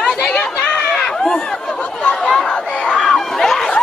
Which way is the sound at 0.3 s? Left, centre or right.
Left.